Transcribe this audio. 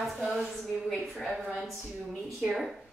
Pose as we wait for everyone to meet here.